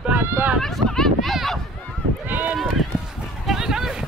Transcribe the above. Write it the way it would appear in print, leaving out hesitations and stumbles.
Back, back. In.